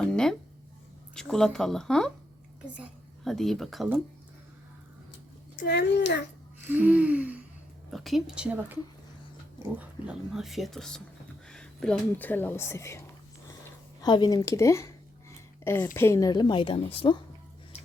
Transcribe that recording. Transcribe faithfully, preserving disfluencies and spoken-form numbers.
Annem. Çikolatalı ha? Güzel. Hadi iyi bakalım. Hmm. Bakayım içine bakayım. Oh, Bilal'ım afiyet olsun. Bilal Nutellalı seviyor. Havinimki de e, peynirli maydanozlu.